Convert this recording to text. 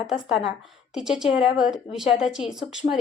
असताना तिच्या चेहऱ्यावर विषादाची सूक्ष्म.